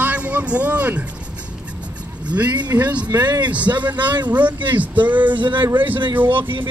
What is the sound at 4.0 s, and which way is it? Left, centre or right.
Speech, right.